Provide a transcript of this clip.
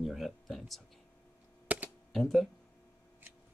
Your head, then it's okay. Enter.